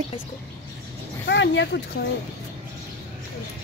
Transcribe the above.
इसको। हाँ, या कुछ खाएं।